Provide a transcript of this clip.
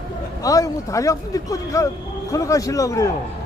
아유, 뭐 다리 아픈데 걸어가실라 그래요.